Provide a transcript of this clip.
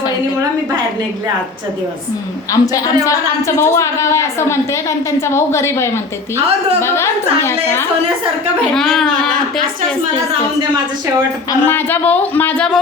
वहिनीमुळे मी बाहेर निघले आजचा दिवस. आमचा भाऊ आगाव आहे असं म्हणते आणि त्यांचा भाऊ गरीब आहे म्हणते ती. अहो, दोघं पण बघा तुम्ही चांगले, आता. सोन्यासारखं भेटले मला. अशाच मला राहून दे माझं शेवट. आणि माझा भाऊ.